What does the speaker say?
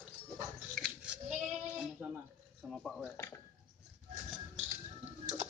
Kamu sana sama Pak We.